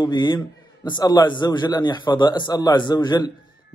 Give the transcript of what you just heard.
بهم. نسأل الله عز وجل أن يحفظها، أسأل الله عز وجل.